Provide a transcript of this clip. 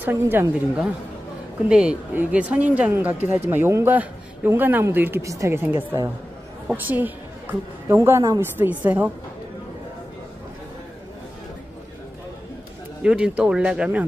선인장들인가? 근데 이게 선인장 같기도 하지만 용과나무도 이렇게 비슷하게 생겼어요. 혹시 그 용과나무일 수도 있어요. 요리는 또 올라가면